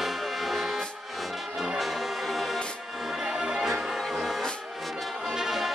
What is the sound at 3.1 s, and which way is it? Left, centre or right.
Music, centre.